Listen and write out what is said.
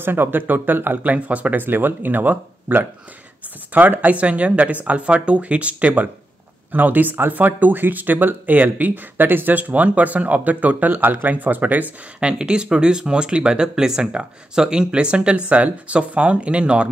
Of the total alkaline phosphatase level in our blood. Third isoenzyme, that is alpha 2 heat stable. Now this alpha 2 heat stable ALP, that is just 1% of the total alkaline phosphatase, and it is produced mostly by the placenta. So in placental cell, so found in a normal